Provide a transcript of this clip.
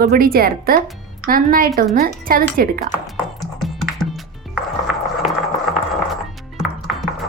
പൊടി ചേർത്ത് നന്നായിട്ടൊന്ന് ചതച്ചെടുക്കാം.